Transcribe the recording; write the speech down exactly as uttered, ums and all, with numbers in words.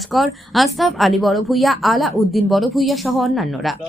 লস্কর, আশরাফ আলী বড়ভূইয়া, আলা উদ্দিন বড়ভূইয়া সহ অন্যান্যরা।